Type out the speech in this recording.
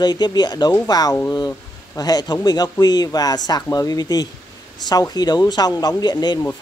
Dây tiếp địa đấu vào hệ thống bình ắc quy và sạc MPPT. Sau khi đấu xong đóng điện lên một.